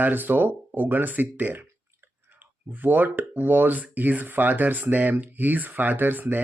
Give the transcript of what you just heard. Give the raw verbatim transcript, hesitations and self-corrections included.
અઢારસો ઓગણસિત્તેર. What was his father's name? His father's name.